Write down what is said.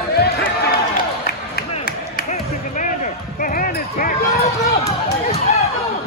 Picked off. Left, Commander behind his back.